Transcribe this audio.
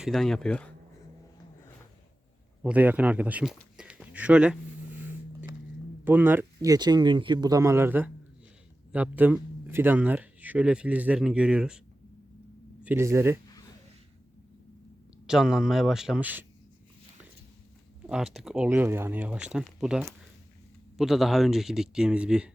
Fidan yapıyor. O da yakın arkadaşım. Şöyle. Bunlar geçen günkü budamalarda yaptığım fidanlar. Şöyle filizlerini görüyoruz. Filizleri canlanmaya başlamış. Artık oluyor yani yavaştan. Bu da daha önceki diktiğimiz bir